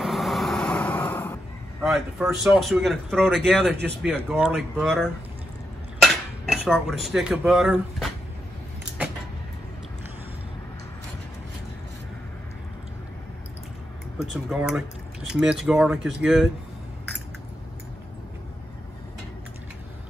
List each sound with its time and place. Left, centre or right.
0.0 s vehicle: centre
2.4 s speech: centre
6.4 s speech: centre
14.2 s speech: centre